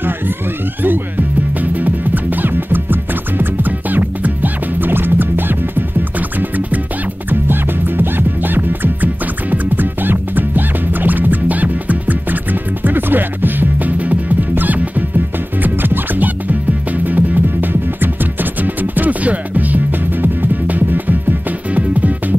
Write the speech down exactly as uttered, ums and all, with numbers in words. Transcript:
Nicely. Do it. In the scratch. In the scratch.